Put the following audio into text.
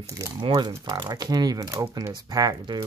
If you get more than 5. I can't even open this pack, dude.